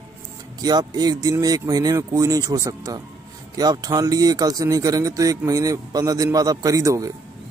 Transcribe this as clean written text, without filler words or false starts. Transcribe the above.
कि आप एक दिन में, एक महीने में कोई नहीं छोड़ सकता। कि आप ठान लिए कल से नहीं करेंगे तो एक महीने 15 दिन बाद आप कर ही दोगे।